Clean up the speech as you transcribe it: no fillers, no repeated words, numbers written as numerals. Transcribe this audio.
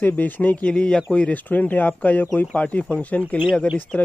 बेचने के लिए या कोई रेस्टोरेंट है आपका या कोई पार्टी फंक्शन के लिए अगर इस तरह।